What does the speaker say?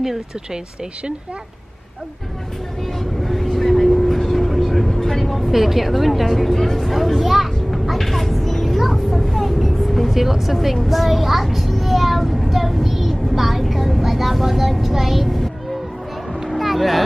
Little train station. Yep. You're looking out of the window. Oh yeah, I can see lots of things. You can see lots of things. But actually, I don't need my coat when I'm on a train. Yeah.